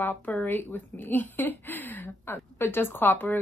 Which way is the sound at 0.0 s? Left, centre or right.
Centre.